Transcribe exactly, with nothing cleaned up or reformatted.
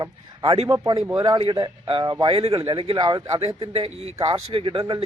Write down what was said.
അടിമപ്പണി മുതലാളിയുടെ ആ, വയലുകളിൽ അല്ലെങ്കിൽ ആ- അദ്ദേഹത്തിന്റെ ഈ കാർഷിക ഇടങ്ങളിൽ.